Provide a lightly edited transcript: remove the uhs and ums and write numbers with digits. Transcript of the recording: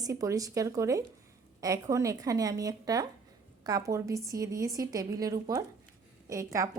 পরিষ্কার করে। এখন এখানে আমি একটা কাপড় বিছিয়ে দিয়েছি টেবিলের উপর। এই কাপড়।